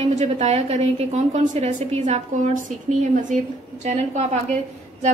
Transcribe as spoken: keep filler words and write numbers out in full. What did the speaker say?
मुझे बताया करें कि कौन कौन सी रेसिपीज़ आपको और सीखनी है मज़ीद। चैनल को आप आगे।